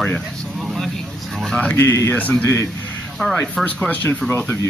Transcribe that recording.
Are you? Pagi, yes indeed. All right, first question for both of you.